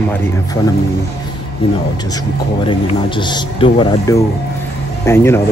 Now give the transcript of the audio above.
Somebody in front of me, you know, just recording, and I just do what I do. And, you know,